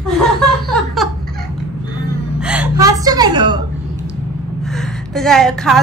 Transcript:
হাসছো কেন? তো যাই, খাওয়া।